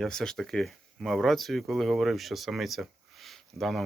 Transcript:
Я все ж таки мав рацію, коли говорив, що самиця в даному.